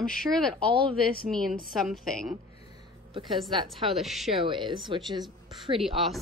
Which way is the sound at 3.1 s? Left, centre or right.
Centre.